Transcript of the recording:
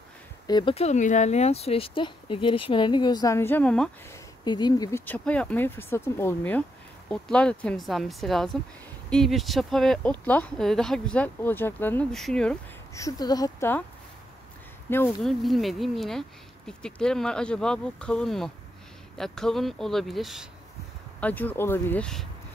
Bakalım ilerleyen süreçte gelişmelerini gözlemleyeceğim ama dediğim gibi çapa yapmaya fırsatım olmuyor. Otlar da temizlenmesi lazım. İyi bir çapa ve otla daha güzel olacaklarını düşünüyorum. Şurada da hatta ne olduğunu bilmediğim yine diktiklerim var. Acaba bu kavun mu? Ya kavun olabilir. Acur olabilir.